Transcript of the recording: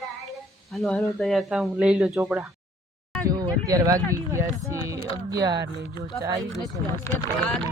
હાલો હાલો, તૈયાર થાવ, લઈ લો ચોપડા. જો અત્યારે વાગી ગયા છે 11 ને જો ચા આવી ગઈ છે મસ્ત.